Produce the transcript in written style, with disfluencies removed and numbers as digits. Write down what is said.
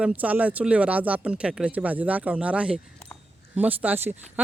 चालाय चुलीवर. आज आपण खेकड्याची भाजी दाखवणार आहे मस्त अशी.